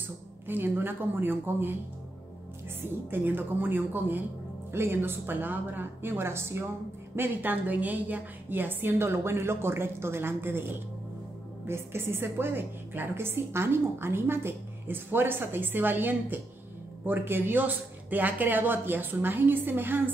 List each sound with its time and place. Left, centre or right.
0.5 s a woman's voice: right
3.1 s a woman's voice: right